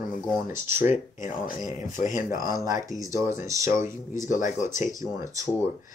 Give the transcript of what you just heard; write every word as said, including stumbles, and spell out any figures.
And go on this trip and, uh, and for him to unlock these doors and show you. He's gonna like go take you on a tour.